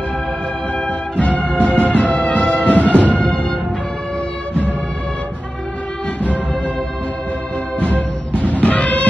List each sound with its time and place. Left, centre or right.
0.8 s music: left
7.8 s music: left